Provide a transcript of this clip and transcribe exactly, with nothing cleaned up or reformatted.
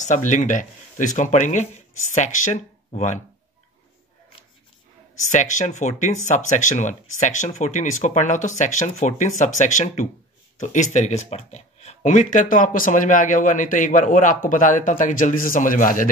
सब लिंक्ड है, तो इसको हम पढ़ेंगे section one, section fourteen sub section one, section fourteen इसको पढ़ना हो तो section fourteen sub section two. तो इस तरीके से पढ़ते हैं। उम्मीद करता हूं आपको समझ में आ गया होगा, नहीं तो एक बार और आपको बता देता हूं ताकि जल्दी से समझ में आ जाए।